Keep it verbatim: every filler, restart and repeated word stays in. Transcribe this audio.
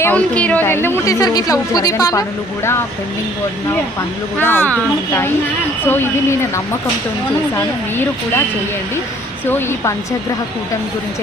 దేవునికి ఈరోజు ఎందుకు ముట్టేసరికి ఇట్లా ఉప్పు దీపాలు? పనులు కూడా పెండింగ్ ఉన్న పనులు కూడా అవుతూ ఉంటాయి. సో ఇది నేను నమ్మకంతో చేశాను, మీరు కూడా చేయండి. సో ఈ పంచగ్రహ కూటమి గురించి.